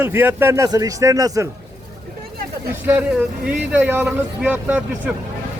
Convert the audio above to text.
Fiyatlar nasıl? İşler nasıl? İşler iyi de yalnız fiyatlar düşük.